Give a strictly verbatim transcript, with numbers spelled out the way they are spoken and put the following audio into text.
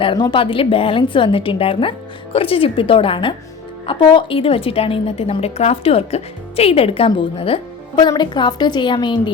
അപ്പോൾ അതിൽ ബാലൻസ് വന്നിട്ടുണ്ടായിരുന്ന കുറച്ച് ചിപ്പിത്തോടാണ്. അപ്പോൾ ഇത് വെച്ചിട്ടാണ് ഇന്നത്തെ നമ്മുടെ ക്രാഫ്റ്റ് വർക്ക് ചെയ്തെടുക്കാൻ പോകുന്നത്. അപ്പോൾ നമ്മുടെ ക്രാഫ്റ്റ് ചെയ്യാൻ വേണ്ടി.